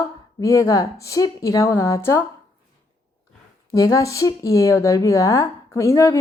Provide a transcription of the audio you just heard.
위에가 12라고 나왔죠? 얘가 12예요, 넓이가. 그럼 이 넓이.